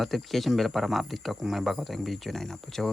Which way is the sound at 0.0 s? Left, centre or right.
Centre.